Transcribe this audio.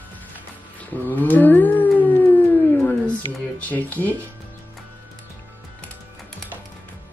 Ooh, you wanna see your chickie?